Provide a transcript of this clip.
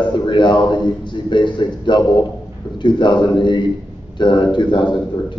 The reality. You can see basically it's doubled from 2008 to 2013.